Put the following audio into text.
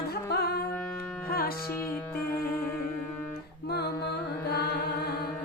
ধাপা হাসিতে মামা গা।